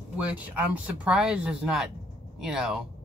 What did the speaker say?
Which I'm surprised is not, you know,